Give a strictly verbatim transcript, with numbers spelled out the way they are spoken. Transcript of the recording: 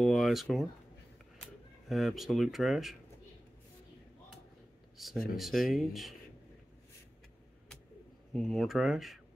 Gliscor. Absolute trash. Simisage. More trash.